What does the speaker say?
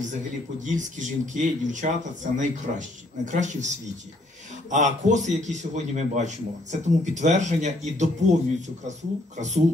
Взагалі подільські жінки, дівчата – це найкращі, найкращі в світі. А коси, які сьогодні ми бачимо, це тому підтвердження і доповнюють цю красу, красу.